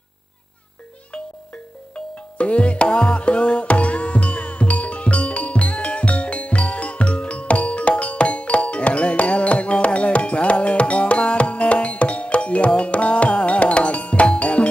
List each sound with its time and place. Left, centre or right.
2.0 s music: left